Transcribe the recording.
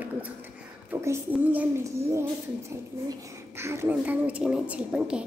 സ്വാഗതം. അപ്പോൾ ഗൈസ്, ഇന്ന് ഞാൻ മെല്ലെയാണ് സംസാരിക്കുന്നത്. കാരണം എന്താണെന്ന് വെച്ച് കഴിഞ്ഞാൽ ചിലപ്പം.